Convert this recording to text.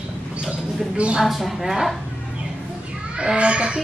Gedung Al-Syahra, tapi